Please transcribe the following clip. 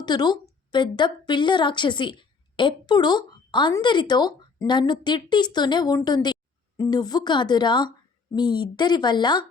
కూతురు పెద్ద పిల్ల రాక్షసి, ఎప్పుడూ అందరితో నన్ను తిట్టిస్తూనే ఉంటుంది. నువ్వు కాదురా, మీ ఇద్దరి వల్ల.